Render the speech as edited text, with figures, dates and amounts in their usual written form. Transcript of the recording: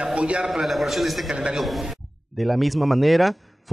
Apoyar para la elaboración de este calendario. De la misma manera,